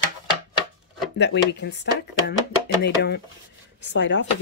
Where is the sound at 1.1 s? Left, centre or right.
Left.